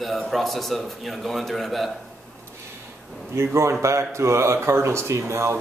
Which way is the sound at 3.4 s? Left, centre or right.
Right.